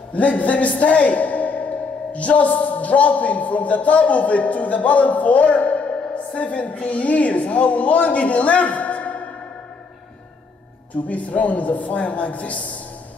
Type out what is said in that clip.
Let them stay. Just dropping from the top of it to the bottom for 70 years. How long he lived? To be thrown in the fire like this.